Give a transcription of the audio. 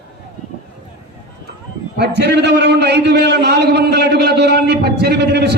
18వ round 5400 అడుగుల దూరాన్ని 18 నిమిషాలు.